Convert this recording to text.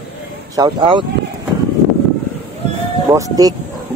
Shout out Boss Dick.